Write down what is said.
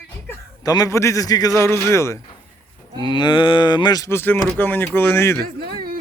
Та ми подивіться, скільки загрузили. Ми ж з пустими руками ніколи не їдемо. Я знаю.